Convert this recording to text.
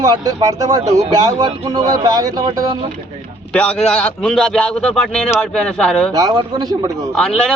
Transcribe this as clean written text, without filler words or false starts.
పడితే పడ్డావు, బ్యాగ్ పట్టుకున్నావు కదా, బ్యాగ్ ఎట్లా పడ్డది అందులో? బ్యాగ్ ముందు ఆ బ్యాగుతో పాటు నేనే పడిపోయాను సార్. బ్యాగ్ పట్టుకుని చెంపట్టుకో. అందులోనే.